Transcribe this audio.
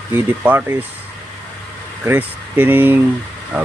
Kiddie parties, christening,